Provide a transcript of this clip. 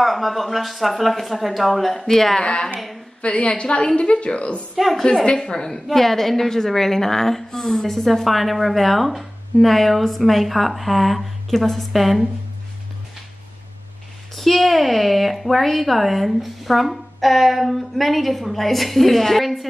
On my bottom lashes, so I feel like it's like a doll look. Yeah. Yeah. But yeah, do you like the individuals? Yeah, it's different. Yeah, the individuals are really nice. This is a final reveal. Nails, makeup, hair. Give us a spin. Cute. Where are you going? Prom? Many different places. Yeah.